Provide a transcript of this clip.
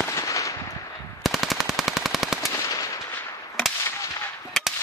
(no speech)